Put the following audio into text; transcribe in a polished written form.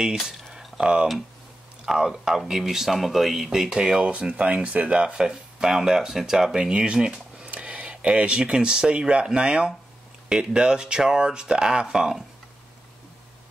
I'll give you some of the details and things that I've found out since I've been using it. As you can see right now, it does charge the iPhone.